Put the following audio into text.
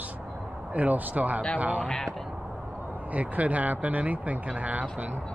It'll still have power. That won't happen. It could happen. Anything can happen.